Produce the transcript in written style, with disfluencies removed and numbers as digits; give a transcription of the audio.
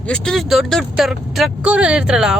ಎಷ್ಟು ದೊಡ್ಡ ದೊಡ್ಡ ಟ್ರಕ್ ಅವ್ರು ಇರ್ತಾರಲ್ಲ.